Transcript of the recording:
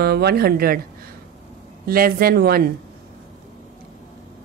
100, less than 1.